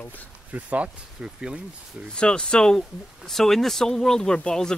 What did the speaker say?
Through thought, through feelings. Through... So in the soul world, we're balls of